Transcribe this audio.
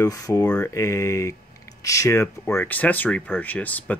For a chip or accessory purchase, but